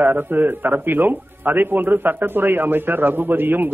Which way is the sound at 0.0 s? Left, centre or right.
Right.